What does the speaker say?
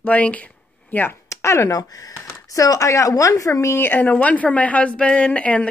Like, yeah, I don't know. So I got one for me and a one for my husband, and the